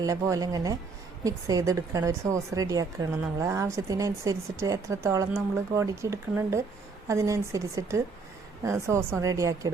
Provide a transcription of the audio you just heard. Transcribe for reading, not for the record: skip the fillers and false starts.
പോലെ ഇങ്ങനെ മിക്സ് ചെയ്തെടുക്കണം. ഒരു സോസ് റെഡിയാക്കണം. നമ്മൾ ആവശ്യത്തിനനുസരിച്ചിട്ട് എത്രത്തോളം നമ്മൾ ക്വാണ്ടിറ്റി എടുക്കുന്നുണ്ട് അതിനനുസരിച്ചിട്ട് സോസും റെഡിയാക്കി.